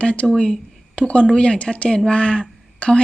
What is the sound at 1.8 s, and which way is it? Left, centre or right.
Speech, centre.